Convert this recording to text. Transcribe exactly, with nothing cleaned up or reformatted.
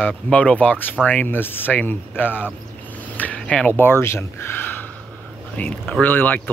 Uh, Motovox frame, the same uh, handlebars, and I mean, I really like the